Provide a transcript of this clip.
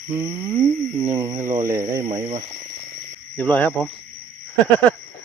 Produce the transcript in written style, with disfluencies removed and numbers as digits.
ยังรอแหล่ได้ไหมวะ เรียบร้อยครับผม